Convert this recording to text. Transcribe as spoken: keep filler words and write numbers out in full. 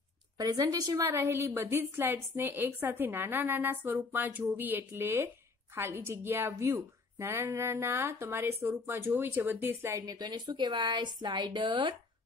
પ્રેઝન્ટેશનમાં રહેલી બધી જ સ્લાઇડ્સને એક સાથે નાના નાના સ્વરૂપમાં જોવી એટલે ખાલી જગ્યા વ્યૂ. નાના નાના તમારે સ્વરૂપમાં જોવી છે બધી સ્લાઇડને, તો એને શું કહેવાય? સ્લાઇડર.